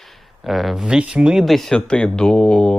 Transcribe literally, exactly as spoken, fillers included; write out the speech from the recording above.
вісімдесяти до.